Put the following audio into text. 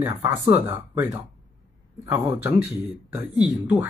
点发涩的味道，然后整体的易饮度还。